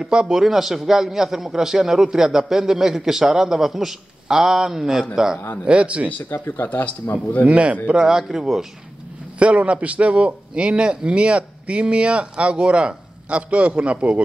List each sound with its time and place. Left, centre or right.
0.0 s a man's voice: centre
5.7 s a man's voice: right
6.3 s speech: left
7.4 s a man's voice: right
9.4 s a man's voice: right